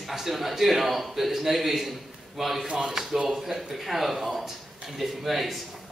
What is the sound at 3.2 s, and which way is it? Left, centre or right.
A man's voice, centre.